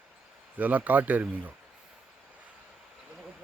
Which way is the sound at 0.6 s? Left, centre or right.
Right.